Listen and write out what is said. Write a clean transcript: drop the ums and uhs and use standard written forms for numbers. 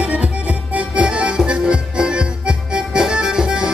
(no speech)